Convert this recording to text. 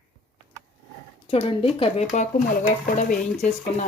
చూడండి, కరివేపాకు మునగాకు కూడా వేయించేసుకున్నాను.